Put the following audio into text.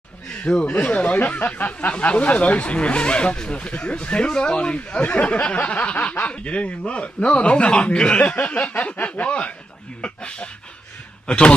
Dude, look at that ice. Look at that ice moving. Dude, I wouldn't. You didn't even look. No, don't get in here. What? I told